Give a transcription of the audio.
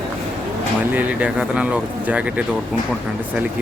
మళ్ళీ వెళ్ళి డెకాథలాన్లో ఒక జాకెట్ అయితే ఒకటి కొనుక్కుంటానండి చలికి.